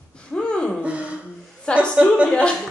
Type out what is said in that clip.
Sagst du mir.